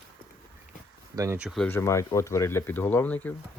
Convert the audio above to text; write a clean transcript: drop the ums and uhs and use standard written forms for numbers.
Дані чохли вже мають отвори для підголовників.